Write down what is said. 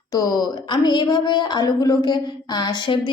তো আমি এইভাবে আলুগুলোকে শেপ দিয়ে।